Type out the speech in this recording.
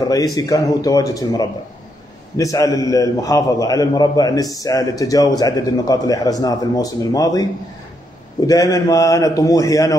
الرئيسي كان هو التواجد في المربع. نسعى للمحافظة على المربع، نسعى لتجاوز عدد النقاط اللي أحرزناها في الموسم الماضي. ودائما ما أنا طموحي أنا.